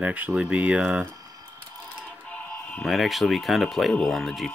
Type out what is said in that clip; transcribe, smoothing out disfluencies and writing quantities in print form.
Might actually be kind of playable on the